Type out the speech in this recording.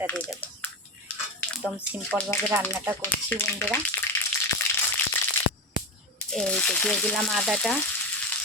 দিয়ে দেবো। একদম সিম্পলভাবে রান্নাটা করছি বন্ধুরা। এই যে দিয়ে দিলাম আদাটা।